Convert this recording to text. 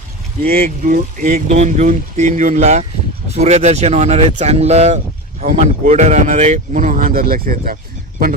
1, 2 जून, 3 जूनला सूर्यदर्शन होणार आहे, चांगलं हवामान कोरडं राहणार आहे, म्हणून हा अंदाज लक्षात घ्यायचा. पण.